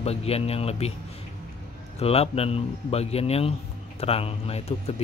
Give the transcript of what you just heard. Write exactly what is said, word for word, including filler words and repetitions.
Bagian yang lebih gelap dan bagian yang terang. Nah, itu.